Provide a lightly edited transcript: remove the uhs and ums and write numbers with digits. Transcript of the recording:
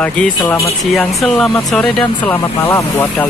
Pagi, selamat siang, selamat sore, dan selamat malam buat kalian.